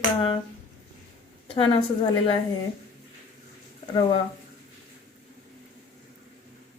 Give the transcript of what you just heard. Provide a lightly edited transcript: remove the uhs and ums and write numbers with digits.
पहा, छान असं झालेलं आहे रवा.